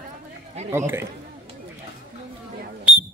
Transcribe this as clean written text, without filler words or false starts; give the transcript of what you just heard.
Ok.